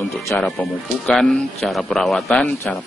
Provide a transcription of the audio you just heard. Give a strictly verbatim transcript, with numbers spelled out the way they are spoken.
Untuk cara pemupukan, cara perawatan, cara